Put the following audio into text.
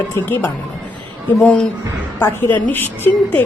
থেকেই বানানো এবং পাখিরা নিশ্চিন্তে।